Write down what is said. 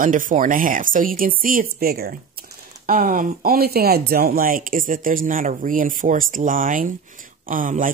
Under 4.5. So you can see it's bigger. Only thing I don't like is that there's not a reinforced line, like